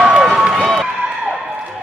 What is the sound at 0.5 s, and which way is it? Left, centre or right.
Run, centre.